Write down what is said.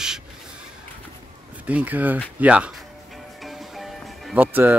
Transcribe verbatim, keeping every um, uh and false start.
Even denken, ja. Wat uh,